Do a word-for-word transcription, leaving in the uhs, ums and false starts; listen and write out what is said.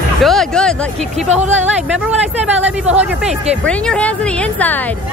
Good, good. Let, keep, keep a hold of that leg. Remember what I said about letting people hold your face. Get, bring your hands to the inside.